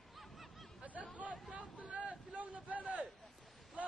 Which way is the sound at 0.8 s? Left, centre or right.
Right.